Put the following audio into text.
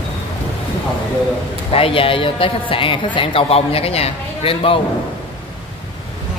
Đây về tới khách sạn Cầu Vồng nha cả nhà, Rainbow.